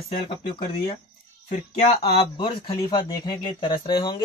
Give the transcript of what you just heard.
शैल का प्रयोग कर दिया। फिर क्या आप बुर्ज खलीफा देखने के लिए तरस रहे होंगे?